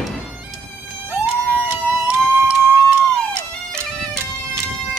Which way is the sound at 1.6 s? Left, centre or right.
Right.